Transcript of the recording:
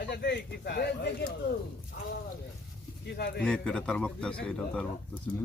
নে, এটা তার বক্তা আছে, এটাও তার বক্তা আছে।